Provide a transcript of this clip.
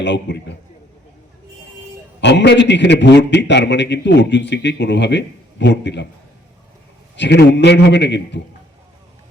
Allow করি না। আমরা যদি এখানে ভোট দিই, তার মানে কিন্তু অর্জুন সিংকে কোনোভাবে ভোট দিলাম, সেখানে উন্নয়ন হবে না কিন্তু।